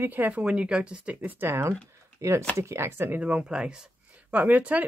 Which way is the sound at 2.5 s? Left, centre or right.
Right.